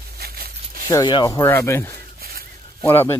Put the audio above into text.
Show y'all where I've been, what I've been.